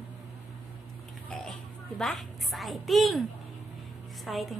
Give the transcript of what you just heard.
Eh, diba? Exciting! Exciting.